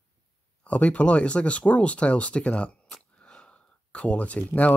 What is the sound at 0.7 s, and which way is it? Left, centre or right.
Speech, left.